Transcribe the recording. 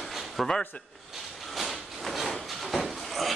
Reverse it.